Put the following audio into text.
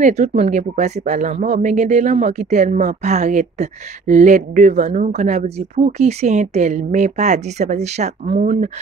Tout moun gen pou pase pa lanmò, men gen de lanmò ki tèlman parèt lèd devan nou, konn ap di pouki se entèl, men pa di sa paske chak moun.